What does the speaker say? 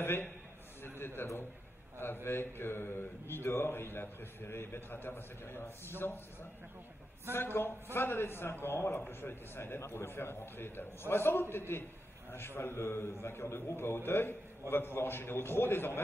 Avait cet étalon avec Nidor et il a préféré mettre un terme à sa carrière à 6 ans, c'est ça? 5 ans, fin d'année de 5 ans, alors que le cheval était sain et net pour le faire rentrer étalon. Ça aurait sans doute été un cheval vainqueur de groupe à Auteuil. On va pouvoir enchaîner au trot désormais.